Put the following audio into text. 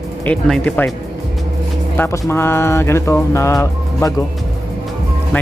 895. Tapos mga ganito na bago,